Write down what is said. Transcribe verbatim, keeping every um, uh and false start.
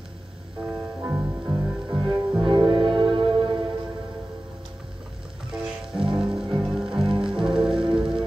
(no speech)